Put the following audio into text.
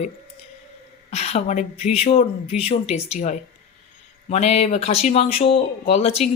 মানে ভীষণ ভীষণ টেস্টি হয়। মানে খাসির মাংস, গলদা চিংড়ি।